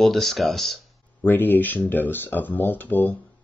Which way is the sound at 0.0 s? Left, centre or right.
Centre.